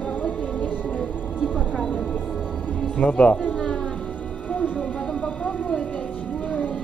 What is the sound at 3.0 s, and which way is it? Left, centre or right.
Speech, left.